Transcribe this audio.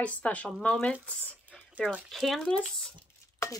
Special Moments. They're like canvas.